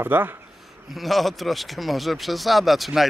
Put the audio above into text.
Prawda? No, troszkę może przesada, czy